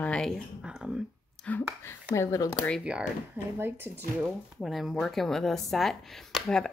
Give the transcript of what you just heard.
My little graveyard. I like to do when I'm working with a set, if I have